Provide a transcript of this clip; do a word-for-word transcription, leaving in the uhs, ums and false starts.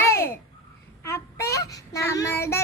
അപ്പേ നമ്മളുടെ.